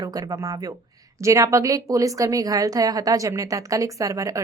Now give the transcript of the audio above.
કરવામાં આવ્યો, જેના પગલે એક પોલીસકર્મી ઘાયલ થયા હતા, જેમને તાત્કાલિક સારવાર.